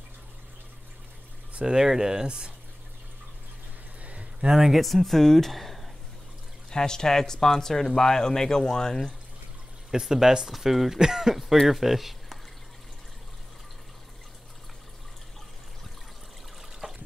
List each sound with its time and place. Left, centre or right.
1.7 s speech: centre
4.0 s a sound: right
4.7 s speech: centre
6.7 s speech: centre
9.8 s speech: centre
10.5 s speech: centre
16.8 s water: right